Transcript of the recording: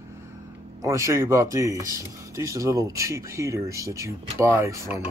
I want to show you about these. These are little cheap heaters that you buy from